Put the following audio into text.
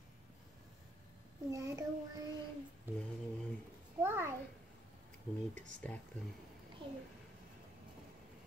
Another one. Another one. Why? We need to stack them. Okay.